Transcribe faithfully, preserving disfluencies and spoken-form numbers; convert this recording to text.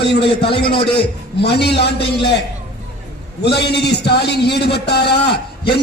தலைவனோடு மணி லாண்டரிங்ல Udhayanidhi Stalin ஈடுபட்டாரா?